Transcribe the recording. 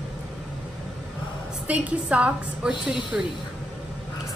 Stinky socks or Tutti Frutti?